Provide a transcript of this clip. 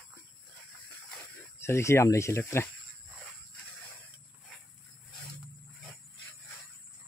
ꯁꯖꯤꯛꯁꯤ ꯌꯥꯝ ꯂꯩꯁꯤꯜꯂꯛꯇ꯭ꯔꯦ꯫